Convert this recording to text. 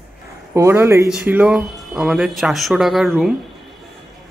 Overall এই ছিল আমাদের 400 টাকার রুম।